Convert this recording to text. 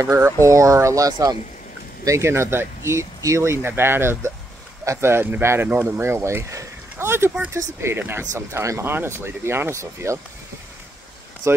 Or unless I'm thinking of the Ely, Nevada, at the Nevada Northern Railway. I like to participate in that sometime, honestly, to be honest with you. So